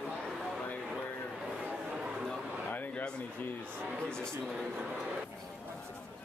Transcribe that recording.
Like where? No. I didn't grab any keys. Keys are still in there.